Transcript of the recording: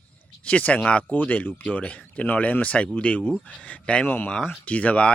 85 90လို့ပြောတယ်ကျွန်တော်လည်းမစိုက်ဘူးသေးဘူး။လိုင်းပေါ်မှာဒီစပါး။